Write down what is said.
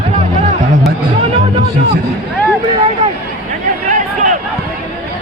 তারা বল বসিয়েছেন।